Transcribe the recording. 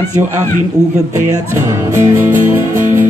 Hans-Joachim Uwe Bertha.